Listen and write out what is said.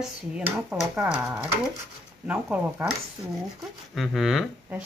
Assim, não coloca água, não coloca açúcar. Uhum. É.